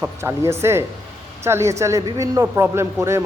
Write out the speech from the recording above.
সব চালিয়েছে, চালিয়ে চালিয়ে বিভিন্ন প্রবলেম করে।